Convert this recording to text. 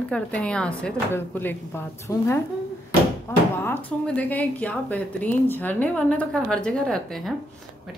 करते हैं यहाँ से तो बिल्कुल एक बाथरूम है और बाथरूम में देखें क्या बेहतरीन झरने वरने तो खैर हर जगह रहते हैं, बट।